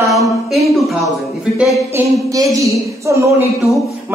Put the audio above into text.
Into 1000. If you take in kg, so no need to